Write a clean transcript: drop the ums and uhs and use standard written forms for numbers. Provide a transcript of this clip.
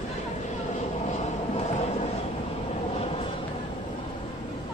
(no speech)